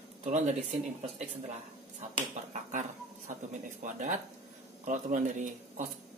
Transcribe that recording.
Turunan dari sin inverse x adalah 1 per akar 1 min x kuadrat. Kalau turunan dari cos